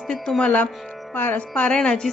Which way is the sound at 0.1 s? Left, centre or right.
Centre.